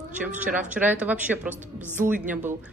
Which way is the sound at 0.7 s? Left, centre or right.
Centre.